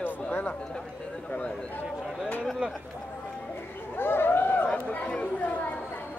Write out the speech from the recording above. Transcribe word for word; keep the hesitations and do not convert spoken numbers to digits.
फुकायला.